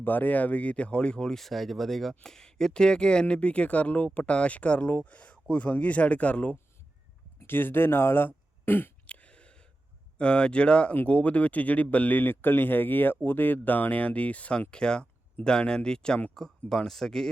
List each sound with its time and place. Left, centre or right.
0.0 s speech: left; by 1.4 s centre
1.4 s speech: centre; by 6.6 s left
7.4 s speech: left
8.6 s throat clearing: left
9.0 s a sound: left
10.2 s speech: left
10.9 s speech: left
14.7 s speech: centre